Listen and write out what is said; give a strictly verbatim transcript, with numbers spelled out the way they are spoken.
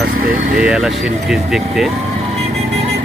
আসতে এই এলাসিন ব্রিজ দেখতে।